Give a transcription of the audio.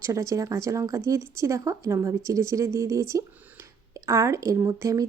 6টা চেরা কাঁচা লঙ্কা দিয়ে দিচ্ছি। দেখো এরমভাবে চিড়ে চিড়ে দিয়ে দিয়েছি। আর এর মধ্যে আমি